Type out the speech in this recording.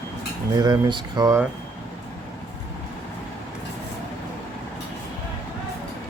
নিরামিষ খাওয়া।